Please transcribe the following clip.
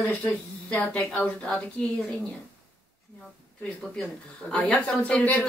штось все так, а вже, а такі ігри ні. Чуєш, попівник. А як псалтирю